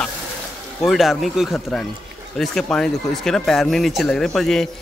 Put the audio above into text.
कोई डर नहीं, कोई खतरा नहीं। और इसके पानी देखो, इसके ना पैर नहीं नीचे लग रहे, पर ये।